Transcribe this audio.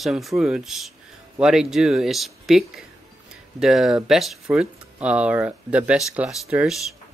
Fruits, what I do is pick the best fruit or the best clusters.